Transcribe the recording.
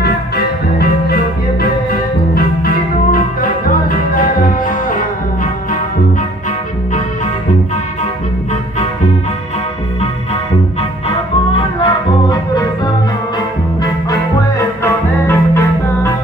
Y nunca se olvidará. Al pueblo de Juchitán.